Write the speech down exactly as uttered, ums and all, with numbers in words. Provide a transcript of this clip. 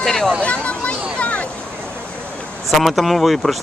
Матеріали. Саме тому ви і прийшли.